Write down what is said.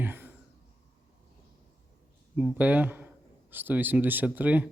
Б 183.